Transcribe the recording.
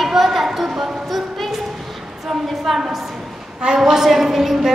I bought a tube of toothpaste from the pharmacy. I wasn't feeling very.